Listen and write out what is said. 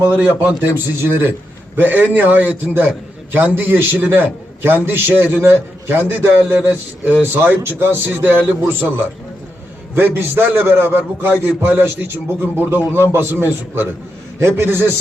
Yapan temsilcileri ve en nihayetinde kendi yeşiline, kendi şehrine, kendi değerlerine sahip çıkan siz değerli Bursalılar ve bizlerle beraber bu kaygıyı paylaştığı için bugün burada bulunan basın mensupları. Hepinizi